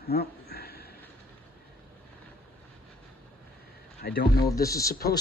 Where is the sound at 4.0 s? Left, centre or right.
Left.